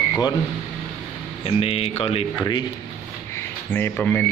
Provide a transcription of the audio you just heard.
Ini kolibri, ini pemilik.